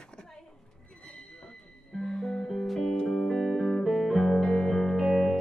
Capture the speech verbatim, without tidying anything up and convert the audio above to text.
(no speech)